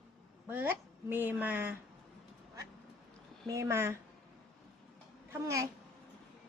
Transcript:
เบิร์ดเมมา เมมา ทำไง